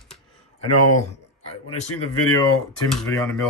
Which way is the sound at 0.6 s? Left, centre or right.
Left.